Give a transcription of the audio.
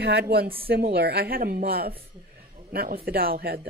Had one similar. I had a muff, not with the doll head.